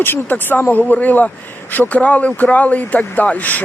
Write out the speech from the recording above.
Точно так само говорила, що крали, вкрали і так далі.